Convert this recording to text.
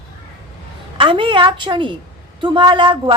आम्ही या क्षणी तुम्हाला.